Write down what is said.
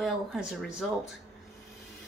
Well as a result.